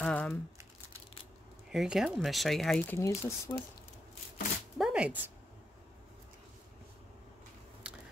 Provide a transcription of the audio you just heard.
Here you go. I'm going to show you how you can use this with mermaids.